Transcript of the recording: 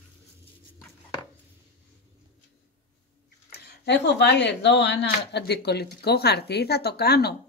Έχω βάλει εδώ ένα αντικολλητικό χαρτί, θα το κάνω.